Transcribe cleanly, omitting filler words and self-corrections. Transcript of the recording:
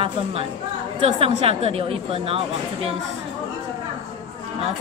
8分满，就上下各留1分，然后往这边洗，然后。